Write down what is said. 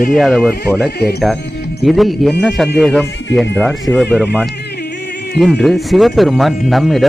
தெரியாதவர் போல கேட்டார். இதில் என்ன சந்தேகம் என்றார் சிவபெருமான். இன்று சிவபெருமான் நம்மிடம்